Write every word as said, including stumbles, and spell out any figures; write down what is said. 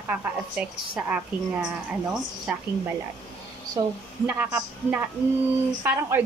Nakaka-affect sa aking uh, ano, sa aking balat. So, nakaka na, mm, parang.